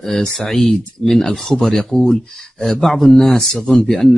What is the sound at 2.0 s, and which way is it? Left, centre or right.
Speech, centre.